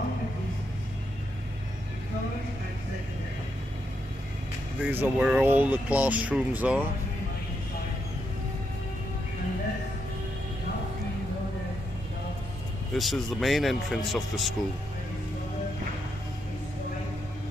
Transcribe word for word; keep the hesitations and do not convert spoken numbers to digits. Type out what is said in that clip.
These are where all the classrooms are. This is the main entrance of the school.